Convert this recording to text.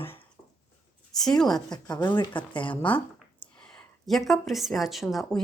Ціла така велика тема, яка присвячена.